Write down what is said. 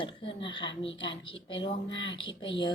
ดขึ้นนะคะ มีการคิดไปล่วงหน้าคิดไปเยอะ